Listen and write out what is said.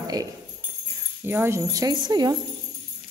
É. E ó, gente, é isso aí, ó.